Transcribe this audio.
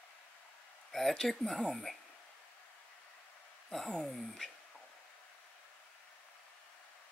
Patrick Mahomes.